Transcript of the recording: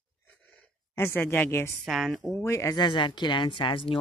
Ez egy egészen új, ez 1980.